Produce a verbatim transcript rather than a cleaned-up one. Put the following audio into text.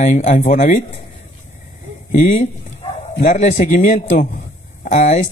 A Infonavit y darle seguimiento a este.